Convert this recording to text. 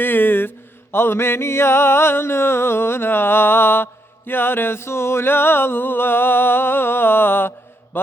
Al beni yanına ya Resulallah.